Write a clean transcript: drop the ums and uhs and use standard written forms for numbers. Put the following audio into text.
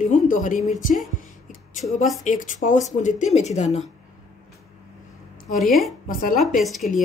हूँ 2 हरी मिर्चें, बस एक पाव स्पून जितनी मेथी दाना, और ये मसाला पेस्ट के लिए।